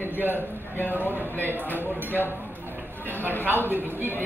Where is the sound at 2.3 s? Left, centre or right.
Right.